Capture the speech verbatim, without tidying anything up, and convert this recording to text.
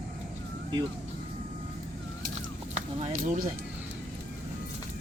यो माझ्या जवळच आहे.